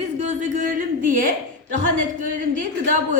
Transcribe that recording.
Biz gözle görelim diye, daha net görelim diye gıda boyası.